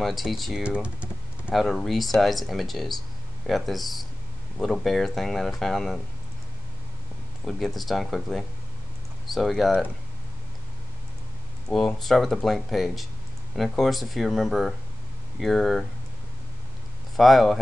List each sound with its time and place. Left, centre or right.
0.0 s speech: centre
0.7 s typing: centre
1.5 s speech: centre
7.4 s speech: centre
11.7 s speech: centre
17.2 s speech: centre